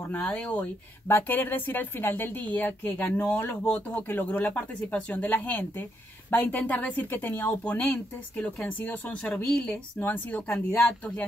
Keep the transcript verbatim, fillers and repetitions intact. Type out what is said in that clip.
Jornada de hoy, va a querer decir al final del día que ganó los votos o que logró la participación de la gente, va a intentar decir que tenía oponentes, que lo que han sido son serviles, no han sido candidatos, le han